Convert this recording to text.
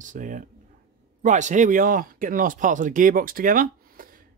See it. Right, so here we are, getting the last parts of the gearbox together.